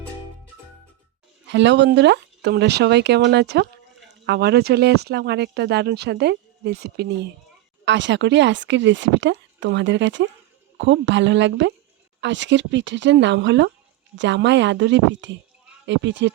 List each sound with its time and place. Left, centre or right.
1.5 s speech: right